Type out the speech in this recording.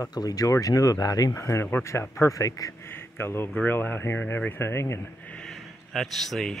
Luckily, George knew about him, and it works out perfect. Got a little grill out here and everything, and that's the